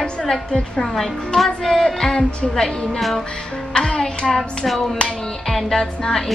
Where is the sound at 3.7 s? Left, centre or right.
Left.